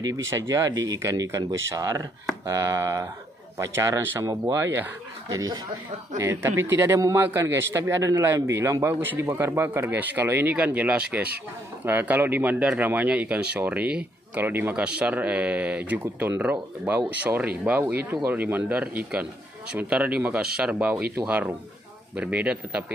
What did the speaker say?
Jadi bisa jadi ikan-ikan besar pacaran sama buaya. Jadi tapi tidak ada yang mau makan guys. Tapi ada nelayan bilang bagus dibakar-bakar guys. Kalau ini kan jelas guys. Kalau di Mandar namanya ikan sori, kalau di Makassar juku tonro, bau sori. Bau itu kalau di Mandar ikan. Sementara di Makassar bau itu harum. Berbeda tetapi.